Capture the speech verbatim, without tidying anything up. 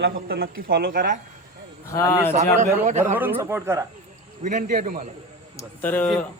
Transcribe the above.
फक्त नक्की फॉलो करा. हा जे आपल्या- भरभरून सपोर्ट करा. विनंती आहे तुम्हाला. तर.